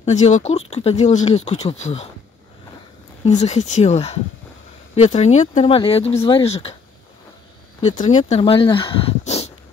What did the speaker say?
Надела куртку и подела жилетку теплую. Не захотела. Ветра нет, нормально. Я иду без варежек. Ветра нет, нормально.